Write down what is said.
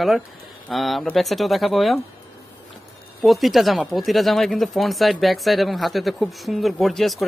Colour. আমরা back সাইডটাও দেখাবো ভাইয়া। প্রতিটা জামায় কিন্তু front side, back side এবং হাতেতে খুব সুন্দর গর্জিয়াস করে।